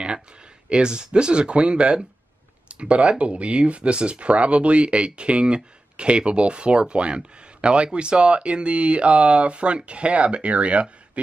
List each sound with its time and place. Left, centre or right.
0.7 s speech: right